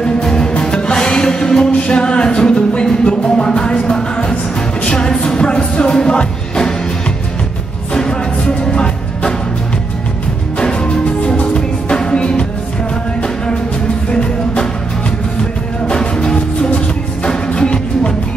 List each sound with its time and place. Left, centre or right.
0.0 s music: centre
7.9 s music: centre
10.6 s music: left
14.1 s music: left
16.7 s music: left